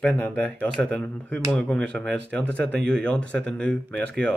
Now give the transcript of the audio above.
Spännande. Jag har sett den hur många gånger som helst. Jag har inte sett den nu, men jag ska göra.